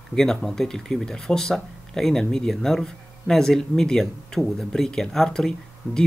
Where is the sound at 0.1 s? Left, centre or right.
Centre.